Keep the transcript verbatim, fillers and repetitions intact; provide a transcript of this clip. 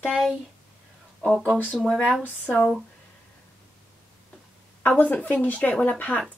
Stay or go somewhere else. So I wasn't thinking straight when I packed.